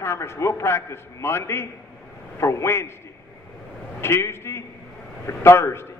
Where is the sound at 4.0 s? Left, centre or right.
Left.